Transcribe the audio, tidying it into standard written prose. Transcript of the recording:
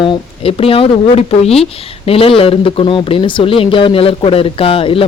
எப்படியாவது ஓடி போய் நிழலில் இருந்துக்கணும் அப்படின்னு சொல்லி எங்கேயாவது நிழற்குடை இருக்கா, இல்லை.